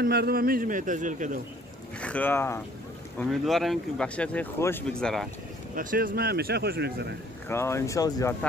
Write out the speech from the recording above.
مردم هم اینجا میه تجلیل کدو. خب، امیدوارم که بخشت خوش بگذره. بخشی از من همیشه خوش می‌گذره. خب، امشب زیادتر.